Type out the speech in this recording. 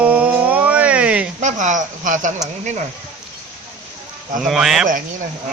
ย แม่ผ่าสันหลังให้หน่อยผ่าสันหลัง แหวบ แหวกนี้เลย